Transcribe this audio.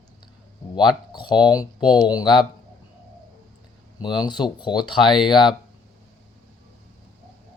วัดคลองโป่งครับ เมืองสุโขทัยครับ